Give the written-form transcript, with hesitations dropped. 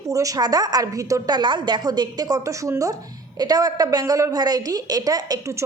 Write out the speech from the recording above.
পুরো সাদা আর ভিতরটা লাল। দেখো দেখতে কত সুন্দর। এটাও একটা ব্যাঙ্গালোর ভ্যারাইটি। এটা একটু।